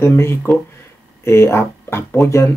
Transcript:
De México apoyan.